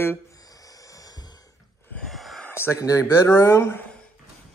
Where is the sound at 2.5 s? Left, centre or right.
Left.